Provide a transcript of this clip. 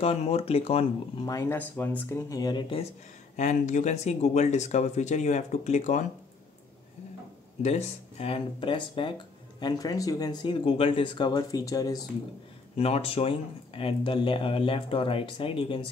On more, click on -1 screen. Here it is, and you can see Google Discover feature. You have to click on this and press back, and friends, you can see Google Discover feature is not showing at the left or right side. You can